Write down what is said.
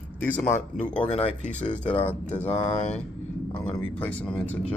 These are my new orgonite pieces that I designed. I'm going to be placing them into